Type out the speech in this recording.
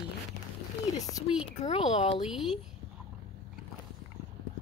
You a sweet girl, Ollie.